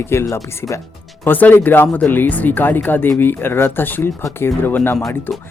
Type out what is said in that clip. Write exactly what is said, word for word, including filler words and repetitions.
ಲಭಿಸಿವೆ. ಹೊಸಳ್ಳಿ ಗ್ರಾಮದಲ್ಲಿ ಶ್ರೀ ಕಾಳಿಕಾದೇವಿ ರಥಶಿಲ್ಪ ಕೇಂದ್ರವನ್ನ ಮಾಡಿದ್ದು.